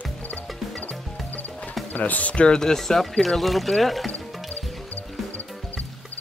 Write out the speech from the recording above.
I'm gonna stir this up here a little bit.